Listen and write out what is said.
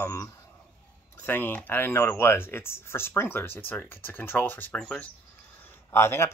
thingy. I didn't know what it was. It's for sprinklers. It's a control for sprinklers. I think I